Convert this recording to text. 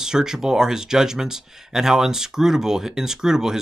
Unsearchable are his judgments, and how inscrutable his